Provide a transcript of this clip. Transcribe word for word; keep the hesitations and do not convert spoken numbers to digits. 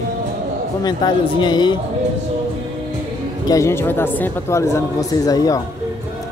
Comentáriozinho aí, que a gente vai estar sempre atualizando com vocês aí, ó.